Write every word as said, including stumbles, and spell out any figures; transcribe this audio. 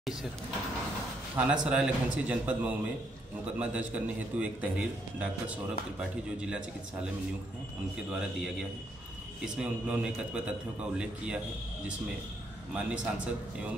Sir. थाना सराय लखनसी जनपद मऊ में मुकदमा दर्ज करने हेतु एक तहरीर डॉक्टर सौरभ त्रिपाठी, जो जिला चिकित्सालय में नियुक्त हैं, उनके द्वारा दिया गया है। इसमें उन्होंने कतिपय तथ्यों का उल्लेख किया है, जिसमें माननीय सांसद एवं।